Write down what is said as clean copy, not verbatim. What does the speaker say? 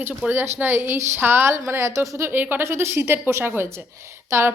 কিছু পরে যাস না, এই শাল, মানে এত শুধু এই কটা শুধু শীতের পোশাক হয়েছে। তার।